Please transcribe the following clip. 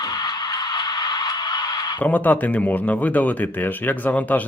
Промотати не можна, видалити теж. Як завантажити